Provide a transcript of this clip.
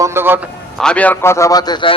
বন্ধুগণ, আমি আর কথা বলতে চাই।